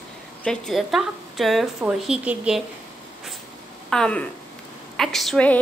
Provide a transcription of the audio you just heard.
Straight to the doctor for he could get X-ray.